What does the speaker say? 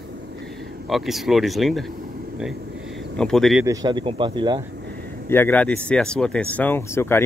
Olha que flores lindas, né? Não poderia deixar de compartilhar e agradecer a sua atenção, seu carinho.